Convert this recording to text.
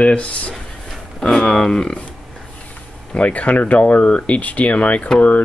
This like $100 HDMI cord.